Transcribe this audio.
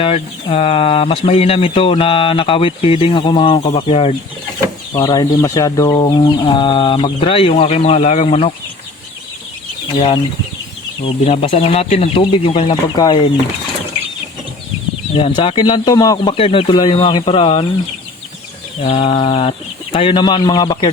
Mas mainam ito na naka-wet feeding ako, mga kabakyard, para hindi masyadong mag-dry yung aking mga alagang manok. Ayan. So binabasa na natin ng tubig yung kanilang pagkain. Ayan, sa akin lang to, mga kabakyard, no, ito lang yung aking paraan. Tayo naman, mga backyard.